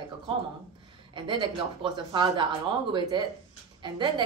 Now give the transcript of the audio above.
Like a common, and then like of course the father along with it, and then.